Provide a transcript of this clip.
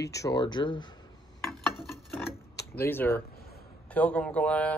Charger. These are Pilgrim Glass.